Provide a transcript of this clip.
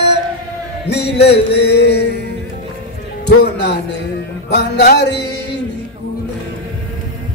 Milele, tuonane bandarini kule.